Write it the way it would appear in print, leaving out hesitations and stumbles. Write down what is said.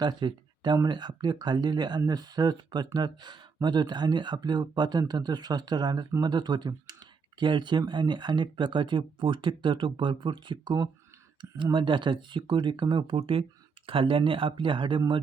असते. त्यामुळे आपले खाल्लेले अन्न सहज पचनास मदत होते आणि आपले पचनतंत्र स्वस्थ राहण्यास मदत होते. कॅल्शियम आणि अनेक प्रकारचे पौष्टिक तत्व भरपूर चिकूमध्ये असतात. चिकू रिकाम्या पोटी खाल्ल्याने आपली हाडे.